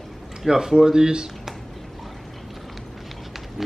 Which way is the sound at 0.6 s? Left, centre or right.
Centre.